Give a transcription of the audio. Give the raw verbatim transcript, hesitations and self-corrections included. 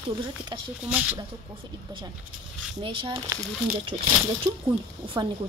Walirratti qarshii kuma kudha tokkoo fi dhibba shan meeshaan guutuun jechuudha. Jechuun kun uffanni kun.